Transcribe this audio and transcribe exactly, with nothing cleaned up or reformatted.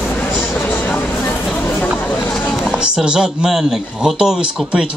Сержант Мельник готовий скупить.